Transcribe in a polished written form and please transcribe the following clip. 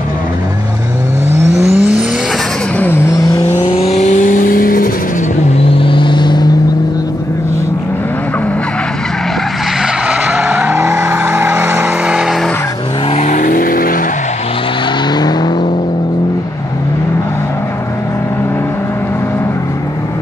(no speech)